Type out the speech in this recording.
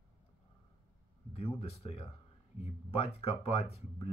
20. Ебать копать, блядь.